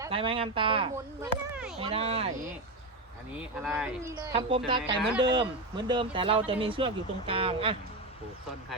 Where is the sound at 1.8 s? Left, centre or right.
Right.